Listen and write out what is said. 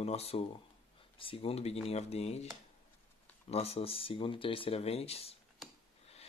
O nosso segundo Beginning of the End. Nossa segunda e terceira Vanities.